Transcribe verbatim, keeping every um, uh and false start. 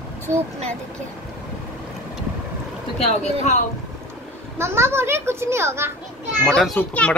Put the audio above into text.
Soup में देखिए। तो क्या हो गया, खाओ। मम्मा बोल रही है कुछ नहीं होगा। Mutton soup.